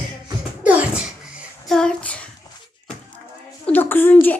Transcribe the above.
4 4 9.